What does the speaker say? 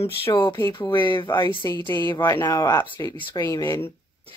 I'm sure people with OCD right now are absolutely screaming.